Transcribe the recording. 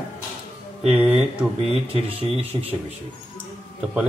A 2B 3C 6 ABC। तो पहले।